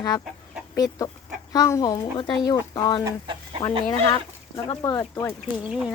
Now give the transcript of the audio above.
ครับ ปิดตัวช่องผมก็จะหยุดตอนวันนี้นะครับ แล้วก็เปิดตัวอีกทีนี่